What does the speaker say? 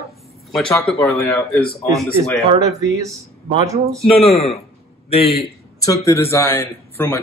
My chocolate bar layout is on this layout. Is part of these modules? No. They took the design from my